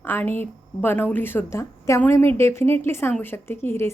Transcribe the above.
आणि बनवलीसुद्धा. त्यामुळे मी डेफिनेटली सांगू शकते की ही.